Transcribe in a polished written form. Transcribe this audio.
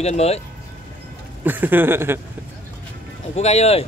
Nhân mới. Quốc Anh ơi.